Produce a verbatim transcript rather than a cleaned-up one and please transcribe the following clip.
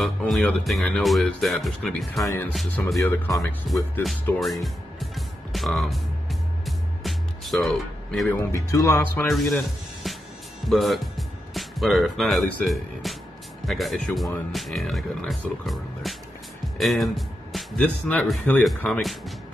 Only other thing I know is that there's gonna be tie-ins to some of the other comics with this story. Um, so maybe I won't be too lost when I read it, but whatever. If not, at least it, you know, I got issue one and I got a nice little cover on there. And this is not really a comic.